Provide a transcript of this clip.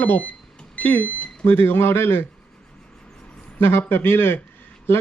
ระบบที่มือถือของเราได้เลย นะครับ แบบนี้เลย